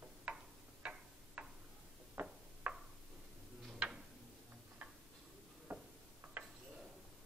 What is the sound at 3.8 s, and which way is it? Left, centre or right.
Tick-tock, centre.